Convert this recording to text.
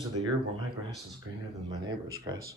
Of the year where my grass is greener than my neighbor's grass.